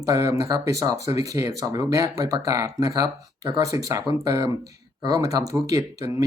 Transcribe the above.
เติมนะครับ ไปสอบ certificate สอบไปพวกเนี้ยใบประกาศนะครับ แล้วก็ศึกษาเพิ่มเติม แล้วก็มาทำธุรกิจจนมี